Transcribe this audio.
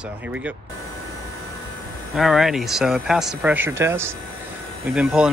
So here we go. Alrighty, so I passed the pressure test. We've been pulling